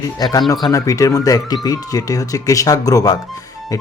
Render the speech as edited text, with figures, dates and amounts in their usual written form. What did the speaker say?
51খানা পীঠের মধ্যে একটি পীঠ, যেটি হচ্ছে কেশাগ্রবাগ।